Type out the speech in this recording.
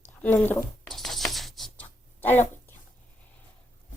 단면으로 착착착착 잘라볼게요.